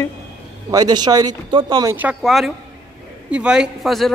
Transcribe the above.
Vai deixar ele totalmente aquário e vai fazer